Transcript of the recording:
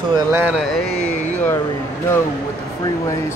To Atlanta, hey, you already know with the freeways.